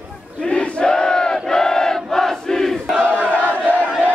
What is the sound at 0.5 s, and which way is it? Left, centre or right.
Battle cry, centre.